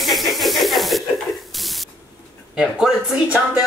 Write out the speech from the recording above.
いや、これ次ちゃんとや